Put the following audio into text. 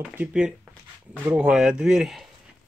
Вот теперь другая дверь.